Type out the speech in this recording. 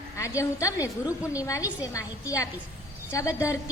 આજે હું તમને ગુરુ પૂર્ણિમા વિશે માહિતી આપીશ. સબ ધરતી.